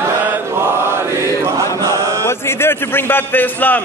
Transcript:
Was he there to bring back the Islam?